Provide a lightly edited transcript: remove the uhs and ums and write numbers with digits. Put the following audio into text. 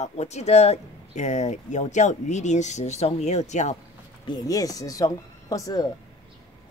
我记得，有叫鱼鳞石松，也有叫扁叶石松，或是。